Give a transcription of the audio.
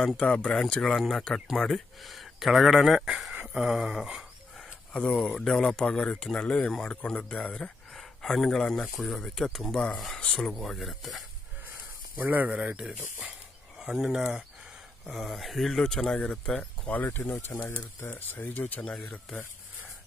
ಅಂತ ಬ್ರ್ಯಾಂಚ್ಗಳನ್ನು ಕಟ್ ಮಾಡಿ ಕೆಳಗಡೆನೆ ಅದು ಡೆವಲಪ್ ಆಗೋ ರೀತಿಯಲ್ಲಿ ಮಾಡಿಕೊಂಡಿದ್ದೆ ಆದರೆ ಹಣ್ಣುಗಳನ್ನು ಕುಯ್ಯೋದಕ್ಕೆ ತುಂಬ ಸುಲಭವಾಗಿರುತ್ತೆ. ಒಳ್ಳೆಯ ವೆರೈಟಿ ಇದು. ಹಣ್ಣಿನ ಹೀಲ್ಡು ಚೆನ್ನಾಗಿರುತ್ತೆ, ಕ್ವಾಲಿಟಿನೂ ಚೆನ್ನಾಗಿರುತ್ತೆ, ಸೈಜು ಚೆನ್ನಾಗಿರುತ್ತೆ.